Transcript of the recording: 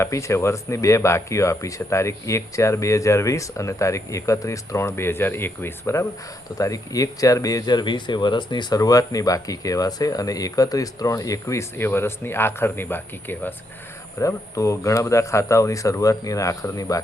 આપી છે, વર્ષની બે બાકીઓ આપી છે, તારીખ 1/4/2020 અને તારીખ 31/3/2021, બરાબર? તો તારીખ 1/4/2020 એ વર્ષની શરૂઆતની બાકી કહેવાશે અને 31/3/21 એ વર્ષની આખરની બાકી કહેવાશે, બરાબર? તો ઘણા બધા ખાતાઓની શરૂઆતની અને આખરની બાકી.